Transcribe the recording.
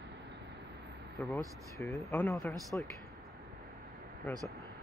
There was two. Oh no, there is, look. Where is it?